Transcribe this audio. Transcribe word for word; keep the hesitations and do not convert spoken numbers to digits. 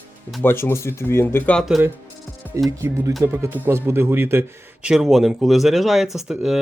Як бачимо, світові індикатори, які будуть, наприклад, тут у нас буде горіти червоним, коли заряджається.